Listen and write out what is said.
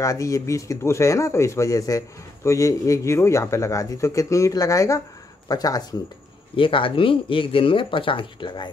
दी, ये 20 की 200 है ना, तो इस वजह से तो ये एक जीरो यहाँ पे लगा दी। तो कितनी ईंट लगाएगा, 50 ईंट। एक आदमी एक दिन में 50 ईंट लगाएगा।